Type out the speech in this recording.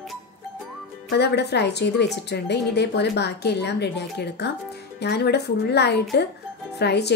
അപ്പോൾ അതവിടെ ഫ്രൈ ചെയ്ത് വെച്ചിട്ടുണ്ട്. ഇനി ഇതേപോലെ ബാക്കിയെല്ലാം റെഡിയാക്കി എടുക്കാം. ഞാനിവിടെ ഫുള്ളായിട്ട് ഫ്രൈ